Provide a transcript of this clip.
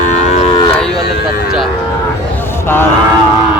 শাহিওয়ালের বাচ্চা। ষাঁড়।